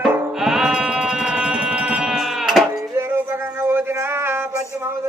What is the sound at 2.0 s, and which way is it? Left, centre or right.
Sheep, centre.